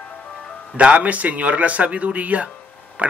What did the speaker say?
Dame, Señor, la sabiduría para